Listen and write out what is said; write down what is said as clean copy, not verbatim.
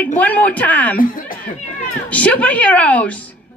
One more time. Superheroes.